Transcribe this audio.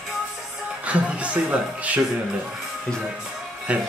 You can see like Suga in there. He's like, head.